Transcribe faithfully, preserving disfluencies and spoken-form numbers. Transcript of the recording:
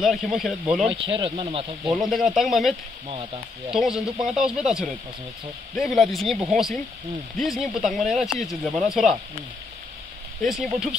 Khemo kheret bolon. Ma kheret man ma thop. Bolon de tang mamet. Ma ta. Tong jin duk panga ta osme ta chore. Osme chor. De bila disngi bu khosin. Dis ngi bu tang manera chi chi jamana chora. Es ngi bu thup.